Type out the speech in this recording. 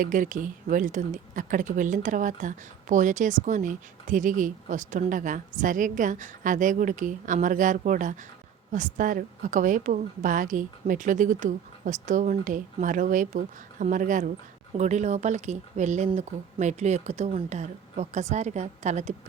దగ్గరికి వెళ్తుంది. అక్కడికి వెళ్ళిన తర్వాత పూజ చేసుకొని తిరిగి వస్తుండగా సరిగ్గా అదే గుడికి అమర్ గారు కూడా వస్తారు. ఒకవైపు బాగి మెట్లు దిగుతూ వస్తూ ఉంటే మరోవైపు అమర్ గారు గుడి లోపలికి వెళ్ళేందుకు మెట్లు ఎక్కుతూ ఉంటారు. ఒక్కసారిగా తల తిప్పి.